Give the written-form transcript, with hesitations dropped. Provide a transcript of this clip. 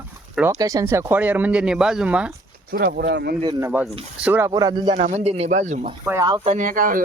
Location છે ખોડિયાર મંદિરની બાજુમાં. સુરાપુરા મંદિરના બાજુમાં. સુરાપુરા દાદાના મંદિરની બાજુમાં. પછી આવતા ને.